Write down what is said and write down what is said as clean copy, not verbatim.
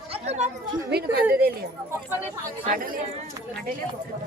மீன் பார்த்ததே இல்லையா? கடலே கடலே.